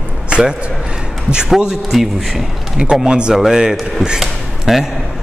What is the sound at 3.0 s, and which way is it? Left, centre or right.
Speech, centre.